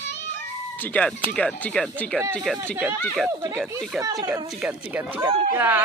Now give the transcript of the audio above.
Cikat, cikat, cikat, cikat, cikat, cikat, cikat, cikat, cikat, cikat, cikat, cikat, cikat.